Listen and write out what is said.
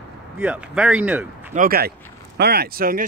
Yeah, very new. Okay. All right, so I'm going to